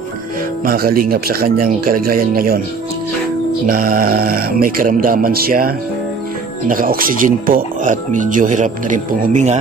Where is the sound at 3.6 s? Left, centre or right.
Right.